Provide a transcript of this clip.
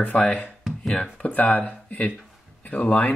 If I, put that, it aligns.